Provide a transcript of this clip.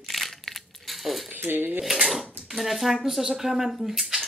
Okay. Men er tanken så, så kører man den.